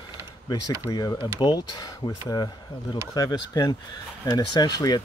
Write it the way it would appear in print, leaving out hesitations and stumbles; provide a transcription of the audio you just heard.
Basically a bolt with a little clevis pin, and essentially at